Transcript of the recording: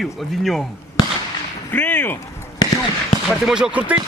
Від нього. Крию! Тепер ти можеш його крутити.